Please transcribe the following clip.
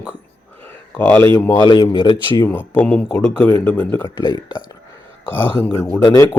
காலையும் மாலையும் இறைச்சியும் அப்பமும் கொடுக்க வேண்டும் என்று கட்டளையிட்டார். காகங்கள் உடனே.